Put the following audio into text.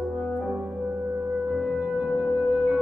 (no speech)